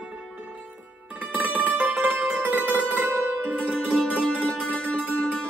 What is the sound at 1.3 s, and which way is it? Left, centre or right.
Music, right.